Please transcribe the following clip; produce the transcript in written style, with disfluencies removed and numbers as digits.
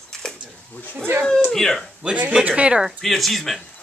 Peter. Which Peter? Which Peter? Peter Cheeseman.